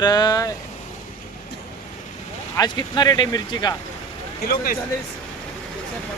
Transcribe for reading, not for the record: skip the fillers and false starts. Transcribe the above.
तर आज कितना रेट है मिर्ची का? किलो? 40.